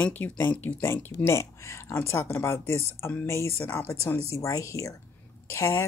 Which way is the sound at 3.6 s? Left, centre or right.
Left.